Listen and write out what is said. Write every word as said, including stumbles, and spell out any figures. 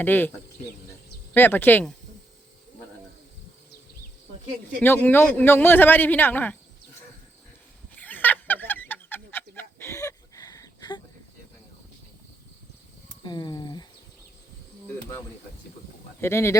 เด้ ปัดเข่งนะ แม่ปลาเข่ง มันอันนั้น ยกยกยกมือสบายดีพี่น้องเนาะ อืม ตื่นมาวันนี้ก็สิปวดปวด เฮ็ดได้นี่เด้อ.